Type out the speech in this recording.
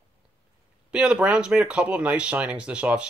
But, you know, the Browns made a couple of nice signings this offseason.